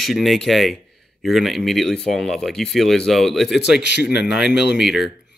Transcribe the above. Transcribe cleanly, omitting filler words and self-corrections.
Shoot an AK, you're going to immediately fall in love. Like you feel as though it's like shooting a 9mm.